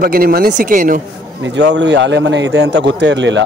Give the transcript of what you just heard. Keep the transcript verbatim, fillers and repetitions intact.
ಬಗ್ಗೆ ನಿಮ್ಮ ಅನಿಸಿಕೆ ಏನು? ನಿಜವಾಗ್ಲೂ ಈ ಆಲೆ ಮನೆ ಇದೆ ಅಂತ ಗೊತ್ತೇ ಇರಲಿಲ್ಲ.